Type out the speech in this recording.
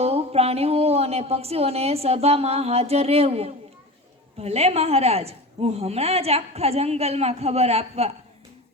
પ્રાણીઓ અને પક્ષીઓને સભામાં હાજર રહેવું. ભલે મહારાજ, હું હમણાં જ આખા જંગલમાં ખબર આપવા.